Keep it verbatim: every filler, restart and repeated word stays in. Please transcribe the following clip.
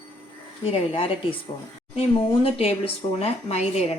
ജീരകമില്ല, അര ടീസ്പൂൺ. ഇനി മൂന്ന് ടേബിൾ സ്പൂണ് മൈദ ഇടണം.